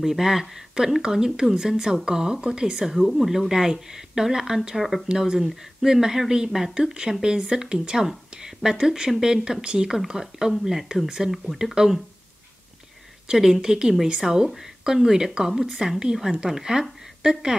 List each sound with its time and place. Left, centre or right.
0.0 s a woman's voice: centre
4.7 s speech: centre
5.0 s a woman's voice: centre
13.3 s a woman's voice: centre